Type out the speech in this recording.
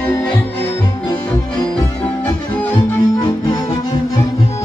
(no speech)